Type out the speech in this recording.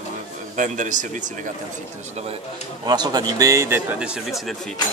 Vendere servizi legati al fitness, dove una sorta di eBay dei servizi del fitness.